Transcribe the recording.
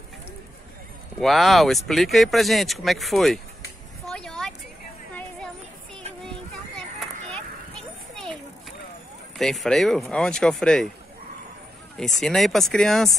Uau, explica aí pra gente como é que foi. Foi ótimo, mas eu não consigo entender porque tem freio. Tem freio? Aonde que é o freio? Ensina aí pras crianças.